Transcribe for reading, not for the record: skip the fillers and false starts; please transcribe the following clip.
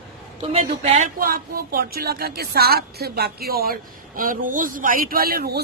तो मैं दोपहर को आपको पोर्टुलाका के साथ बाकी और रोज वाइट वाले रोज।